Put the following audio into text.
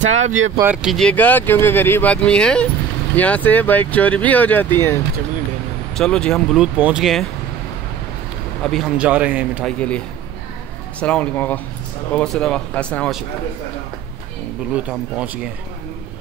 साहब ये पार्क कीजिएगा क्योंकि गरीब आदमी है, यहाँ से बाइक चोरी भी हो जाती है। चलो जी हम बलूत पहुँच गए हैं, अभी हम जा रहे हैं मिठाई के लिए। सलाम अलैकुम आगा, बलूत हम पहुँच गए हैं।